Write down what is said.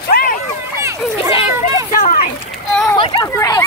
So high. Look how great.